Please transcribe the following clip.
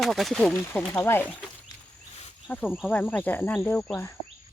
เขาก็สิถมเขาไว้ ถ้าถมเขาไว้มันก็จะนั่นเร็วกว่า